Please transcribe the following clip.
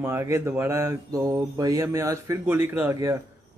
आगे दोबारा तो भैया मैं आज फिर गोली करा गया।